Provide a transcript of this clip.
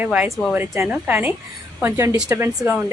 Voice over ఇచ్చాను, కానీ కొంచెం డిస్టర్బెన్స్గా ఉండే.